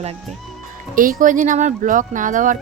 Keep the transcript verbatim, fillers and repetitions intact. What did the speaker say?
লাগবে। এই কয়দিন আমার ব্লগ না দেওয়ার।